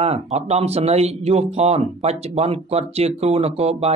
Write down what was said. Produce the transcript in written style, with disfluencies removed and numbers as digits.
ឧត្តមសេនីយ៍យសផន បច្ចុប្បន្នគាត់ជាគ្រូនគរបាល។